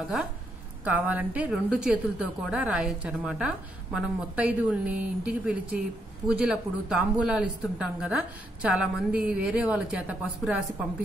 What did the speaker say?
కావాలంటే రెండు చేతులతో కూడా రాయొచ్చు అనమాట. మనం ముత్తైదువుల్ని ఇంటికి పిలిచి పూజలప్పుడు తాంబూలాలు ఇస్తుంటాం కదా, చాలా మంది వేరే వాళ్ళ చేత పసుపు రాసి.